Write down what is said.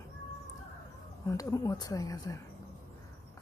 Und im Uhrzeigersinn.